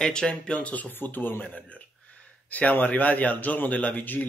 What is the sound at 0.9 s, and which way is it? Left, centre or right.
Speech, left.